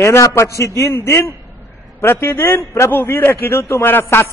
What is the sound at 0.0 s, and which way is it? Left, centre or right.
A man's voice, left.